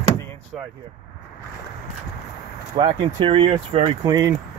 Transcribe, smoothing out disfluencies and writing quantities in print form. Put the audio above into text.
Look at the inside here. Black interior, it's very clean.